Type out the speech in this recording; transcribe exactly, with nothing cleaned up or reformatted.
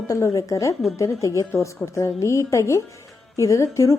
ಬೇಕಾದ್ರೆ ಮುದ್ದೆನ ತೆಗಿಯೋದು ತೋರಿಸ್ಕೊಡ್ತಾರೆ. ನೀಟಾಗಿ ಇದನ್ನು ತಿರು.